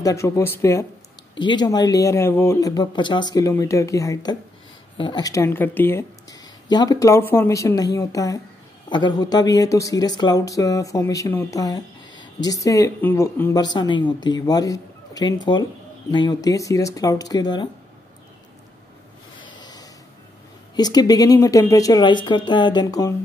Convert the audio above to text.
The troposphere, ये जो हमारी लेयर है वो लगभग 50 किलोमीटर की हाइट तक एक्सटेंड करती है। यहाँ पे क्लाउड फॉर्मेशन नहीं होता है, अगर होता भी है तो serous clouds formation होता है जिससे वर्षा नहीं होती है, बारिश रेनफॉल नहीं होती है सीरस क्लाउड्स के द्वारा। इसके बिगिनिंग में टेम्परेचर राइज करता है, then.